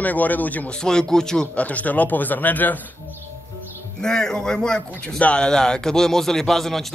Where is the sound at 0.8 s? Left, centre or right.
Centre.